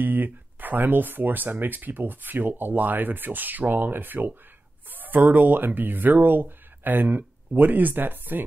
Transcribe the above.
Primal force that makes people feel alive and feel strong and feel fertile and be virile? And what is that thing?